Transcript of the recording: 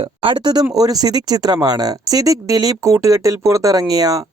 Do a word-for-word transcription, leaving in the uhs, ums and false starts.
അടുത്തതും ഒരു സിദ്ദിഖ് ചിത്രമാണ്. സിദ്ദിഖ് ദിലീപ് കൂട്ടുകെട്ടിൽ പുറത്തിറങ്ങിയ.